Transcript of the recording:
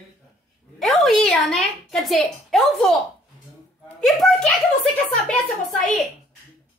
Eu ia, né? Quer dizer, eu vou. E por que que você quer saber se eu vou sair?